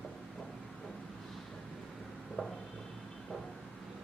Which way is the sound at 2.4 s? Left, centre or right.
Centre.